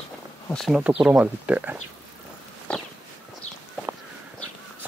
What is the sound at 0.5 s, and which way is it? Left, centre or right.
Speech, centre.